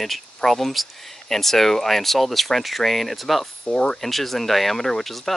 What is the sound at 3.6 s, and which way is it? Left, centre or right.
Speech, centre.